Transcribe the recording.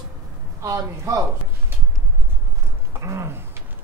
A mi house.